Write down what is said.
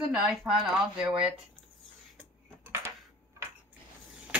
The knife, hon, I'll do it.